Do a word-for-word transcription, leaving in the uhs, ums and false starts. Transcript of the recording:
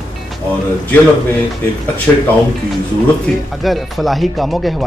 और झेलम में एक अच्छे टाउन की ज़रूरत थी। अगर फलाही कामों के।